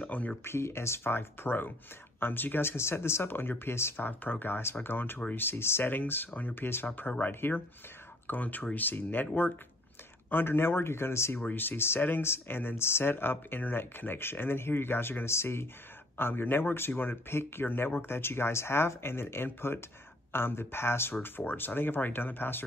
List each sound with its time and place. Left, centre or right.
0.0 s speech: left
0.4 s speech: left
4.0 s speech: left
10.3 s speech: left
11.5 s speech: left